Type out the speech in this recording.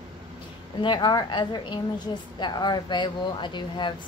And there are other images that are available. I do have